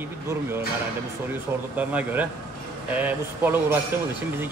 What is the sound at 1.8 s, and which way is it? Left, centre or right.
Speech, centre.